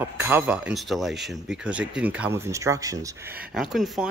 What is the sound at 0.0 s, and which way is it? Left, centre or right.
Speech, centre.